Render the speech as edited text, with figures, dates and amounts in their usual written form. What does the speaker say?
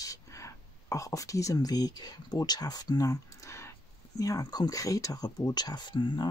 Auch auf diesem Weg Botschaften, ne? Ja, konkretere Botschaften, ne?